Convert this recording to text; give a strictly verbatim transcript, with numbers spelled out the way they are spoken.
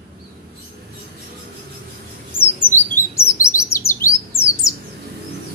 (no speech)